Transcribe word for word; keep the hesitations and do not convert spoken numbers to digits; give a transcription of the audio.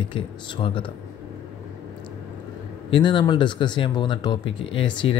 സ്വാഗതം. ഇന്ന് നമ്മൾ ഡിസ്കസ് ചെയ്യാൻ പോകുന്ന topic A C.